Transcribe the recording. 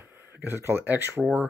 I guess it's called XRoar.